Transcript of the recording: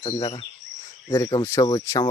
জায়গা যেরকম সবুজ।